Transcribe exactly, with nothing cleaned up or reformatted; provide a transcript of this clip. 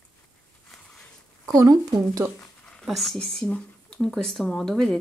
con un punto bassissimo, in questo modo, vedete.